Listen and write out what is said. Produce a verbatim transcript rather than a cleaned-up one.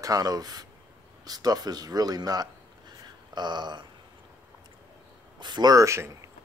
Kind of stuff is really not uh, flourishing.